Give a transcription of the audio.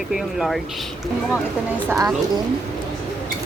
Ko yung large. Mukhang ito na yung sa akin.